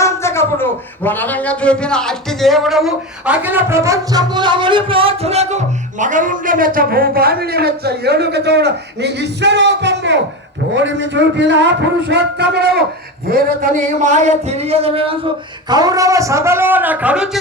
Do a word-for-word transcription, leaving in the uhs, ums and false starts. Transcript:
అంతకప్పుడు వనరంగా చూపిన అట్టి దేవుడవు అఖిల ప్రపంచముల అవని ప్రార్థులకు మగవుండ మెచ్చ భూభామిని మెచ్చ ఏడుక తోడ నీ విశ్వరూపము పోలిమి చూపిన పురుషోత్తముడవు. వీరతని మాయ తెలియదు కౌరవ సభలో నా కడుచి.